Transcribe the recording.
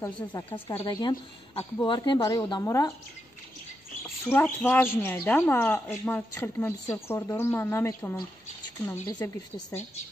Заказ кардагиан. Аку бовар кунем, барои одамора сурат важный да. Ма чӣ хеле ки ман бисёр кор дорам, ман наметавонам чӣ кунам, безеб гирифтеста.